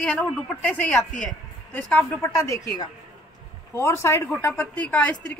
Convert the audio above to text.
है ना, वो दुपट्टे से ही आती है। तो इसका आप दुपट्टा देखिएगा, फोर साइड गोटा पत्ती का इस तरीके।